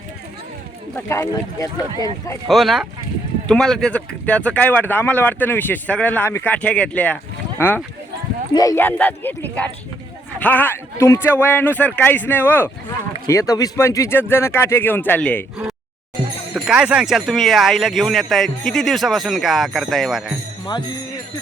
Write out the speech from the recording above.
काय मग तेच होते आणि काय. हो ना, तुम्हाला त्याचं त्याचं काय वाटतं? आम्हाला वाटतं ना विशेष सगळ्यांना आम्ही काठ्या घेतल्या. हां. मी यंदाच घेतली काठी. हा, तुमच्या वयानुसार काहीच नाही हो. हे तर 20-25च जण काठ्या घेऊन चालले आहे. तर काय सांगशाल तुम्ही, या आईला घेऊन येत आहेत, किती दिवसापासून का करताय वारा? माझी.